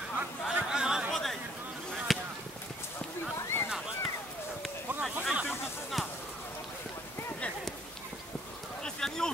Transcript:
Krystian, już!